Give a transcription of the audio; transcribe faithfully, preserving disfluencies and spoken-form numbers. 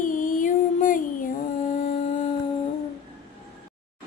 నీయుమయ్యా.